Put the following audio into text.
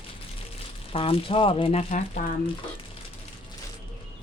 ตามชอบเลยนะคะ ตาม